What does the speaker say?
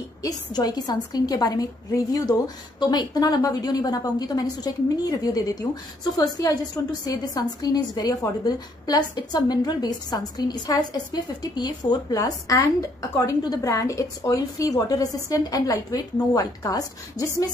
इस जॉय की सनस्क्रीन के बारे में रिव्यू दो, तो मैं इतना लंबा वीडियो नहीं बना पाऊंगी, तो मैंने सोचा एक मिनी रिव्यू दे देती हूँ। So firstly I just want to say this sunscreen is very affordable, plus it's a mineral based sunscreen. It has SPF 50 PA 4+ and according to the brand it's oil free, water resistant and light weight, no white cast, जिसमें।